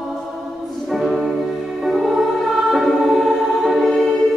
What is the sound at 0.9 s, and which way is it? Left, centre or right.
Music, centre.